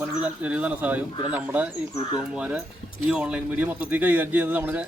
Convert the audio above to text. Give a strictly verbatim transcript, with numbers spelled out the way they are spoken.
ചെറിയ ധനസഹായവും പിന്നെ നമ്മുടെ ഈ കൂട്ടുകാരന്മാരെ ഈ ഓൺലൈൻ മീഡിയ മൊത്തത്തിൽ കൈകാര്യം ചെയ്യുന്നത് നമ്മുടെ.